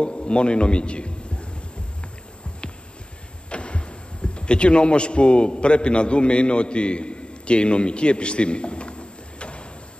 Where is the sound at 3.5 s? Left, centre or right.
Left.